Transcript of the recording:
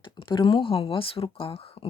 Перемога у вас в руках.